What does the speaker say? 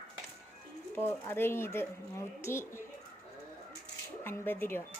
അപ്പോൾ അത് കഴിഞ്ഞ് ഇത് 150 രൂപ.